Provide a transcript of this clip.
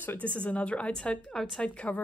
So this is another outside cover.